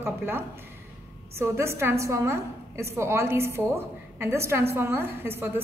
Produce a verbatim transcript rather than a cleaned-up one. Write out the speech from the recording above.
Coupler. So this transformer is for all these four, and this transformer is for this.